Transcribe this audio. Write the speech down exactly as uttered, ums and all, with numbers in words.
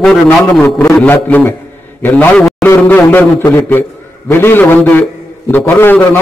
ஒவ்வொரு நாள் நம்மளுக்கு குரல் எல்லாத்துலயுமே எல்லாரும் உள்ள இருந்து உள்ள இருந்து சொல்லிட்டு வெளியில வந்து இந்த கொரோனாங்கிறனால.